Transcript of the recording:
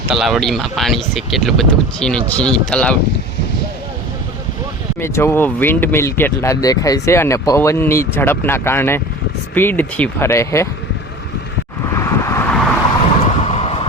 તલાવડીમાં પાણી છે કેટલું બધું, ઝીણી ઝીણી તલાવડી. તમે જોવો, વિન્ડ મિલ કેટલા દેખાય છે અને પવનની ઝડપના કારણે સ્પીડથી ફરે છે.